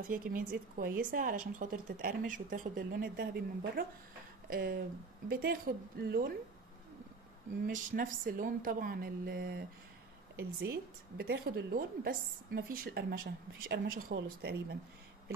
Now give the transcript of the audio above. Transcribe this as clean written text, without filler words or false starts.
فيها كمية زيت كويسة علشان خاطر تتقرمش وتاخد اللون الذهبي من بره. بتاخد لون مش نفس لون طبعا الزيت، بتاخد اللون بس مفيش القرمشة، مفيش قرمشة خالص تقريبا.